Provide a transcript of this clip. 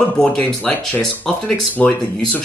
Board games like chess often exploit the use of